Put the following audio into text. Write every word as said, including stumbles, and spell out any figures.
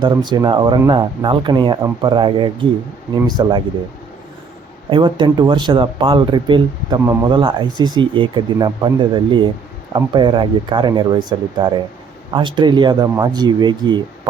ಧರ್ಮಸೇನಾ ಅವರನ್ನು ನಾಲ್ಕನೆಯ ಅಂಪೈರ್ ಆಗಿ ನೇಮಿಸಲಾಗಿದೆ. ಐವತ್ತೆಂಟು ವರ್ಷದ ಪಾಲ್ ರೀಫೆಲ್ ತಮ್ಮ ಮೊದಲ ಐಸಿಸಿ ಏಕದಿನ ಪಂದ್ಯದಲ್ಲಿ ಅಂಪೈರ್ ಆಗಿ ಕಾರ್ಯನಿರ್ವಹಿಸಲಿದ್ದಾರೆ. ಆಸ್ಟ್ರೇಲಿಯಾದ ಮಾಜಿ ವೇಗಿ.